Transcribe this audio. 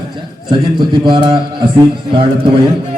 Sajin Muthippara, Azeem Thazhathuvayal.